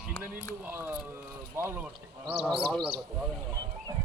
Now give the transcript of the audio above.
చిన్న నీళ్ళు బావులో పడతాయి.